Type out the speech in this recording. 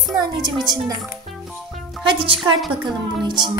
Anneciğim içinden. Hadi çıkart bakalım bunu içinden.